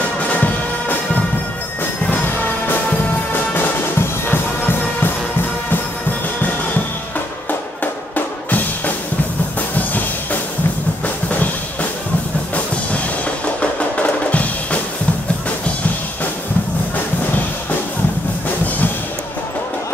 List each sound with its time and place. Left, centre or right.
0.3 s music: left
4.3 s music: left
8.5 s music: left
13.6 s percussion: left